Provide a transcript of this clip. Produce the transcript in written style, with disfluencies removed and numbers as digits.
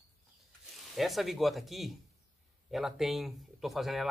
Essa vigota aqui, ela tem, eu tô fazendo ela